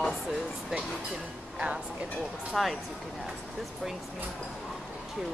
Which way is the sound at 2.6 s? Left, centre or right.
Centre.